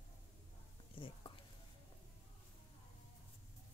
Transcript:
ये देखो।